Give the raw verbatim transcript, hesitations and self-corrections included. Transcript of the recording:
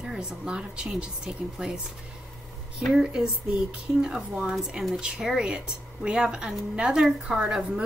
There is a lot of changes taking place. Here is the King of Wands and the Chariot. We have another card of